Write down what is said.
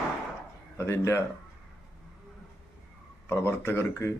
അതിന്റെ പ്രവർത്തകർക്ക്.